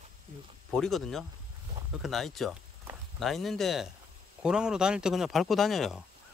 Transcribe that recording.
보리거든요. 이렇게 나 있죠. 나 있는데 고랑으로 다닐 때 그냥 밟고 다녀요.